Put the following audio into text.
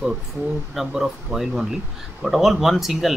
four number of coil only, but all one single